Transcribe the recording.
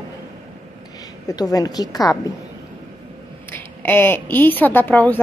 Eu tô vendo que cabe. E só dá pra usar.